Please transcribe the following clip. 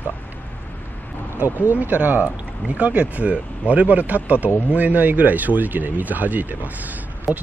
こう見たら2ヶ月丸々経ったと思えないぐらい正直ね、水弾いてます。もうちょっ